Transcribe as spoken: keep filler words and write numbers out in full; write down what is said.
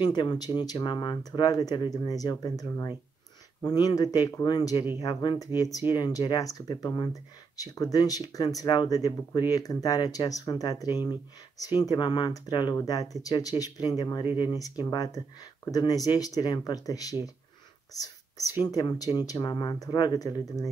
Sfinte Mucenice Mamant, roagă-te lui Dumnezeu pentru noi. Unindu-te cu îngerii, având viețuire îngerească pe pământ și cu dânsii cânți laudă de bucurie cântarea cea sfântă a Treimii, Sfinte Mamant prealăudate, cel ce ești plin de mărire neschimbată, cu dumnezeieștile împărtășiri. Sfinte Mucenice Mamant, roagă-te lui Dumnezeu.